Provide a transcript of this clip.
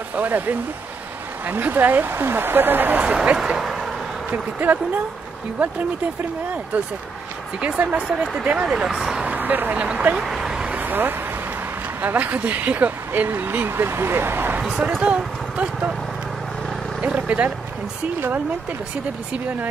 Por favor, aprende a no traer tu mascota al área silvestre, que aunque esté vacunado, igual transmite enfermedades. Entonces, si quieres saber más sobre este tema de los perros en la montaña, por favor, abajo te dejo el link del video. Y sobre todo, todo esto es respetar en sí globalmente los 7 principios de no.